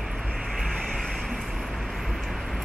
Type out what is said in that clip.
(no speech)